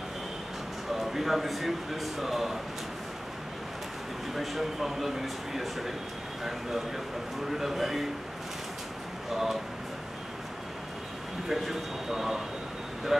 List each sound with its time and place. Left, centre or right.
0.9 s speech: centre
4.4 s speech: centre
7.4 s speech: centre
9.3 s speech: centre
11.4 s speech: centre